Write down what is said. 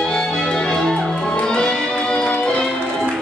(no speech)